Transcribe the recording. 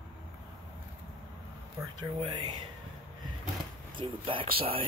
Work their way through the backside.